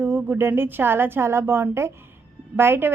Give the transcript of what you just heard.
Good అండి, చాలా చాలా బాగుంటాయి. బయట.